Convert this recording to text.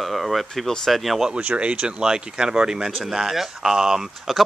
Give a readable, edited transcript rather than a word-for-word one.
Or what people said, you know, what was your agent like? You kind of already mentioned that. Yep. A couple.